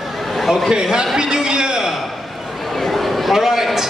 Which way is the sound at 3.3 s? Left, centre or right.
Centre.